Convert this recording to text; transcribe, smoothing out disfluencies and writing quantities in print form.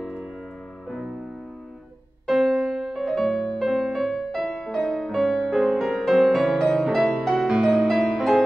(no speech)